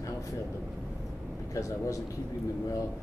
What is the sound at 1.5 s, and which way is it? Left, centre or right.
Speech, left.